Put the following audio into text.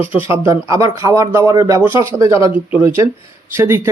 সাবধান। আবার খাবার দাবারের ব্যবসার সাথে যারা যুক্ত রয়েছেন সেদিক থেকে।